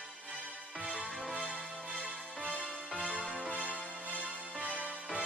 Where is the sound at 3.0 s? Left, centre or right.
Right.